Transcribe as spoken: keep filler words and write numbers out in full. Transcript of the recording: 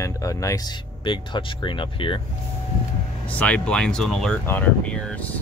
And a nice big touchscreen up here. Side blind zone alert on our mirrors.